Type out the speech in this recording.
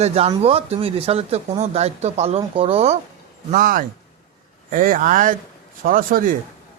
জানবো তুমি রিসালাতের কোনো দায়িত্ব পালন করো নাই। এই আয়াত সরাসরি।